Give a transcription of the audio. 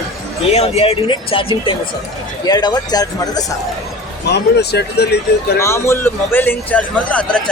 ಒಂದು 2 unit charging time sir. 2 hour charge ಮಾಡಿದ್ರೆ ಸಾಕು. ಮಾಮೂಲು ಸೆಟ್ದಲ್ಲಿ ಇದ್ದಿದ್ದು ಕರೆಂಟ್. ಮಾಮೂಲು ಮೊಬೈಲ್ ಹೆಂಗೆ ಚಾರ್ಜ್ ಮಾಡಿದ್ರೆ ಆ ಥರ.